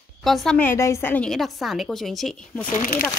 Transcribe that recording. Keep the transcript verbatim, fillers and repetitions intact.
Còn sang bên này đây sẽ là những cái đặc sản đấy cô chú anh chị. Một số những cái đặc